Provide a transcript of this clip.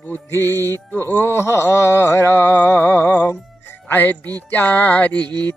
ବୁଦ୍ଧି ତୋହର, ଆହେ ବିଚାରି।